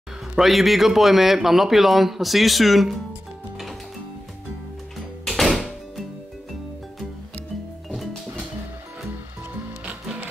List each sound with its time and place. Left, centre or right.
0.4 s a man's voice: centre
5.2 s music: centre